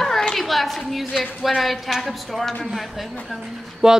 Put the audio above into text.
I've already blasted music when I tack up Storm and when I play with my ponies. Well,